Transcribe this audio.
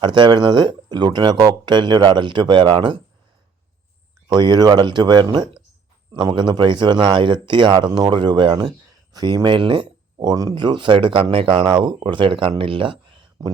അടുത്തായി വരുന്നത് ലൂട്ടിനോ കോക്ടെയിലിന്റെ ഒരു അഡൽട്ട് പെയറാണ്. അപ്പോൾ ഈ ഒരു അഡൽട്ട് പെയറിന് നമുക്കിന്ന് പ്രൈസ് വരുന്ന 1600 രൂപയാണ്. ഫീമെയിലിന് ഒരു സൈഡ് കണ്ണേ കാണാവൂ, ഒരു സൈഡ് കണ്ണില്ല.